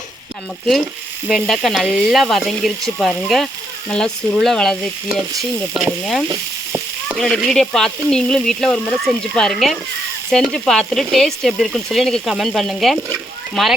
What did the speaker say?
நமக்கு வெண்டைக்காய் நல்லா வதங்கிருச்சு பாருங்கள். நல்லா சுருளை வதக்கியாச்சு. இங்கே பாருங்கள். என்னோடய வீடியோ பார்த்து நீங்களும் வீட்டில் ஒரு முறை செஞ்சு பாருங்கள். செஞ்சு பார்த்துட்டு டேஸ்ட் எப்படி இருக்குன்னு சொல்லி எனக்கு கமெண்ட் பண்ணுங்கள்.